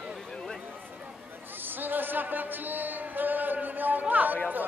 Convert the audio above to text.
Sébastien Pelletier, le numéro 4.